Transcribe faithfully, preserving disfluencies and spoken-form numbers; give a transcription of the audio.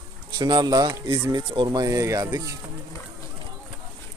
Çınar'la İzmit Ormanya'ya geldik.